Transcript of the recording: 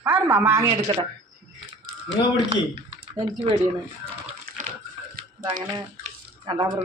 മാറുമാ, മാങ്ങ എടുക്കട്ടെ. നിങ്ങൾ പിടിക്ക്. എനിക്ക് പേടിയാണ്. ഇതങ്ങനെ കണ്ടാ.